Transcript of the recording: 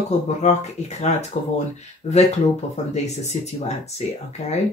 Brak, ik ga het gewoon weglopen van deze situatie, oké?